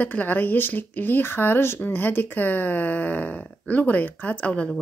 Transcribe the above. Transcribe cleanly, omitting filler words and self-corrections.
داك العريش اللي خارج من هذيك الوريقات او.